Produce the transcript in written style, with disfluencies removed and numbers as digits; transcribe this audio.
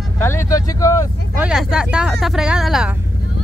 ¿Está listo, chicos? Oiga, está fregada la...